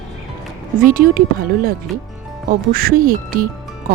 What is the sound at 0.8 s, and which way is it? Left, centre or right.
Speech, right.